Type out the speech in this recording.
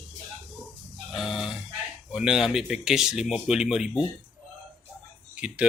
Owner ambil package 55,000. Kita